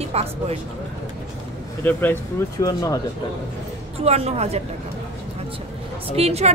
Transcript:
5 point. এটার price পড়বে 54,000 টাকা। 54,000 টাকা। আচ্ছা, স্ক্রিনশট।